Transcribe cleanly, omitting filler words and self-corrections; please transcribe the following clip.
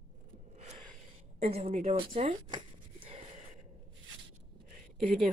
And then when you're done with that, if you didn't